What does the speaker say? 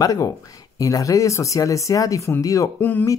Embargo, en las redes sociales se ha difundido un mito.